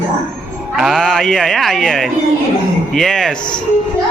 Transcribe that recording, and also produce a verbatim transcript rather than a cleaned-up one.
हाँ, आइए आइए आइए, यस।